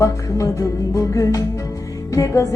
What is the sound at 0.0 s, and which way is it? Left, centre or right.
Music, left.